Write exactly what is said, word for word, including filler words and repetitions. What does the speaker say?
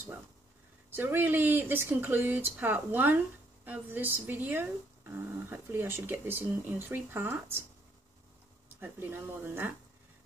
Well. So really, this concludes part one of this video. Uh, hopefully I should get this in, in three parts. Hopefully no more than that.